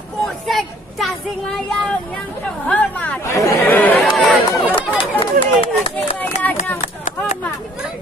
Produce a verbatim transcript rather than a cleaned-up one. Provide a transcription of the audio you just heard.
Polsek Tasikmalaya yang terhormat. Tasikmalaya yang terhormat.